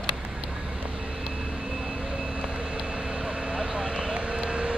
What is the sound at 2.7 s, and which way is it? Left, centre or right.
Vehicle, right.